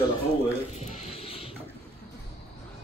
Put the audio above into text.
هو.